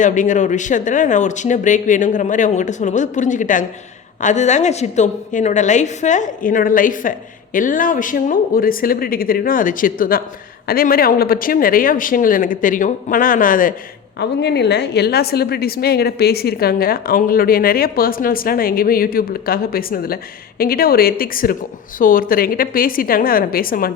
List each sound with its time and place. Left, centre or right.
0.0 s a woman's voice: left